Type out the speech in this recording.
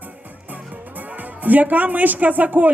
Яка мишка за кольором?